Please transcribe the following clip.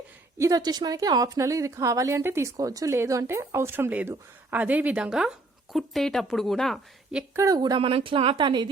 ఇది వచ్చేసి మనకి ఆప్షనల్, ఇది కావాలి అంటే తీసుకోవచ్చు, లేదు అంటే అవసరం లేదు. అదేవిధంగా కుట్టేటప్పుడు కూడా ఎక్కడ కూడా మనం క్లాత్ అనేది